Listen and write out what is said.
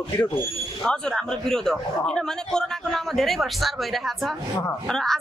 विरोध हो? हजुर, हाम्रो विरोध हो, किनभने कोरोनाको नाममा धेरै भ्रष्टाचार भइरहेको छ र।